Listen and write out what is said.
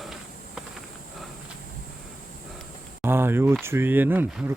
아, 요 주위에는.